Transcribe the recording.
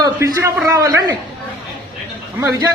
పిలిచినప్పుడు రావాలండి అమ్మ విజయ.